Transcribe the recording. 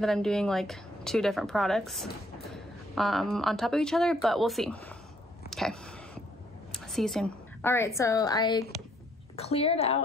That I'm doing like two different products on top of each other, but we'll see. Okay, see you soon. All right, so I cleared out.